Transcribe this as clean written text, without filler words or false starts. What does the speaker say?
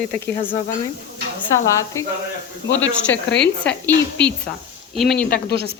Такий газований, салатик, будуть ще крильця і піца. І мені так дуже